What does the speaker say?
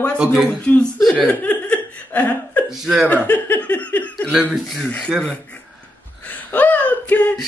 Why okay. Will choose? Share. Share. Let me choose. Share. Okay.